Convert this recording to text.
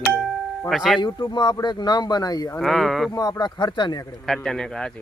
પણ આ યુટ્યુબમાં આપણે એક નામ બનાવીએ અને યુટ્યુબમાં આપણા ખર્ચા નીકળે. ખર્ચા નીકળે, સાચી.